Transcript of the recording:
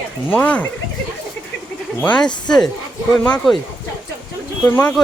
মা, মা এসছে। কই মা, কই কই মা কই?